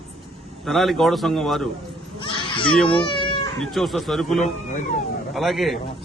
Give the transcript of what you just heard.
తెనాలి గౌడ సంఘం వారు బియ్యము, నిత్యావసర సరుకులు, అలాగే.